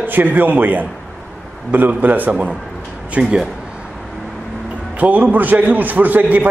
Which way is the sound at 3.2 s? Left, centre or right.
Right.